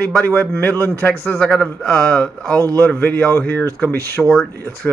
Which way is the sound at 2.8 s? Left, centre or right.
Left.